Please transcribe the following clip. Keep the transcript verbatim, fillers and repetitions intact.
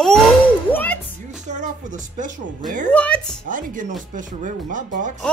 Oh, what? You start off with a special rare? What? I didn't get no special rare with my box.